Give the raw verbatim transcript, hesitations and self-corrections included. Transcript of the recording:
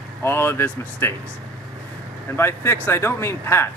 all of his mistakes. And by fix, I don't mean patch.